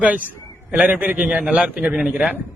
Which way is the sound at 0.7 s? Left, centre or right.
Right.